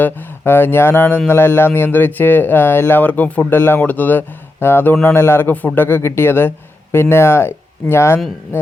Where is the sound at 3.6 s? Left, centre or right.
Left.